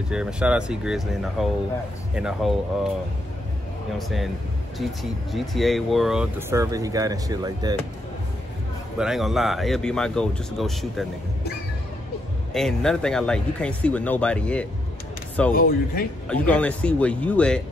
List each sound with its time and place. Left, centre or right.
0.1 s speech: centre
5.3 s speech: centre
8.9 s speech: centre
12.5 s speech: centre
15.5 s a man's voice: left
16.3 s speech: centre